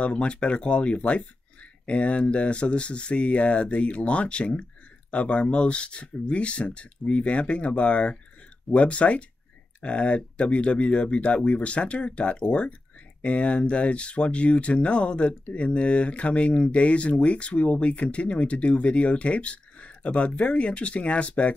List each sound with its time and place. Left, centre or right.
0.0 s speech: left